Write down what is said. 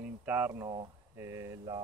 All'interno la